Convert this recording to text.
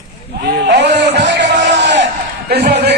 और उठा के मारा है इस बार।